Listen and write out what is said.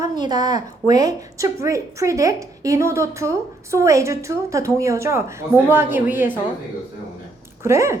합니다. 왜? To predict, in order to, so as to 다 동의어죠. 뭐뭐 하기 위해서. 이었어요, 오늘. 그래?